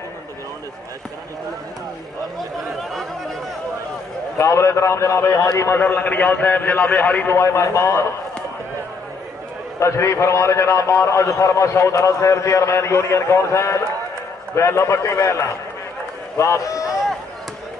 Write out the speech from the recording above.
काबिल एहतराम जनाब हाजी मजहर लंगड़ियाल साहब जिला बिहारी तो आए मेहमान तशरीफ फरमा जनाब मार अजफर मसूद साहब chairman union council वेला भट्टी वेला।